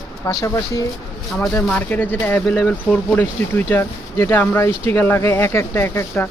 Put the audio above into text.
পাশাপাশি আমাদের মার্কেটে যেটা অ্যাভেলেবেল 44XT Twitter, যেটা আমরা স্টিকার লাগাই এক একটা এক একটা।